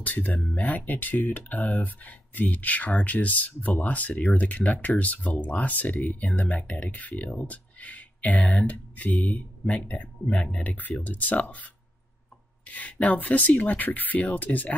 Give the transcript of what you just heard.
To the magnitude of the charge's velocity, or the conductor's velocity in the magnetic field, and the magnetic field itself. Now, this electric field is